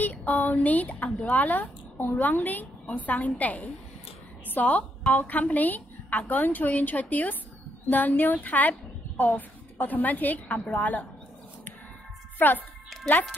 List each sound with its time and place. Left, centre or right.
0.0 s a woman's voice: left
12.4 s a child's voice: left
12.9 s music: centre